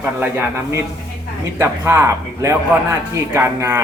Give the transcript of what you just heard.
กัลยาณมิตร มิตรภาพแล้วก็หน้าที่การงาน